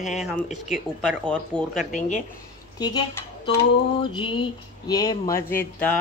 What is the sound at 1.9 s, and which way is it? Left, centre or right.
Speech, left.